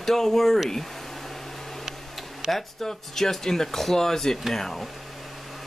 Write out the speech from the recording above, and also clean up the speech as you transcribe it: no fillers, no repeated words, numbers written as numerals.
Don't worry. That stuff's just in the closet now.